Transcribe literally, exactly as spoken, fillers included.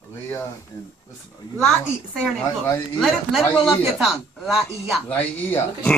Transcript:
Leah and listen. Are you Laia. Say her name. Look, let it let it roll off your tongue. Laia. Laia.